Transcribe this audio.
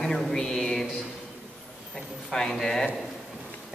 I'm going to read, if I can find it.